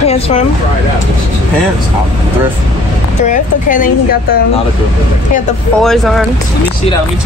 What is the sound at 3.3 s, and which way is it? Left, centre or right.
Speech, left.